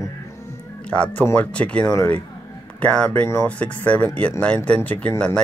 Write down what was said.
Got too much chicken already. Can't bring no 6, 7, 8, 9, 10 chicken.